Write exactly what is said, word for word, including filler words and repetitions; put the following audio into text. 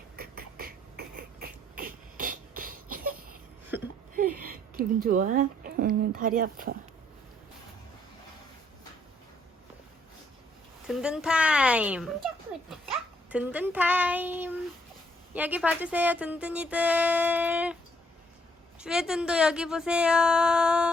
기분 좋아? 응, 다리 아파. 든든 타임. 든든 타임. 여기 봐주세요, 든든이들. 주애든도 여기 보세요.